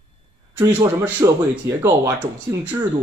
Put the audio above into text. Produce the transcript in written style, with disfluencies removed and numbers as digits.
至于说什么社会结构啊、种姓制度。